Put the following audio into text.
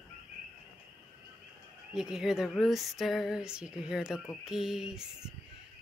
You can hear the roosters, you can hear the coquis.